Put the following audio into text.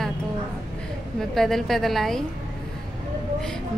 तो मैं पैदल पैदल आई।